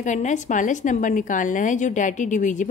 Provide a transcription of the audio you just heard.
करना है, smallest number निकालना है जो that is divisible.